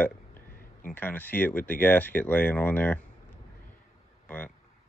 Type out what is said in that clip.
You can kind of see it with the gasket laying on there. But